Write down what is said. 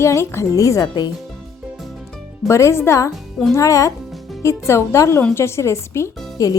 आणि खाल्ली जाते. बरेचदा उन्हाळ्यात ही चवदार लोणच्याची रेसिपी केली.